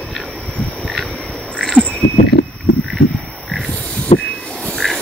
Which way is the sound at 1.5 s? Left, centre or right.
Centre.